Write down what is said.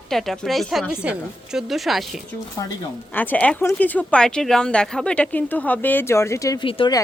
Tata price থাকবে same 1480। আচ্ছা, এখন কিছু পার্টি গ্রাউন্ড দেখাবো। এটা কিন্তু হবে জর্জেটের ভিতরে।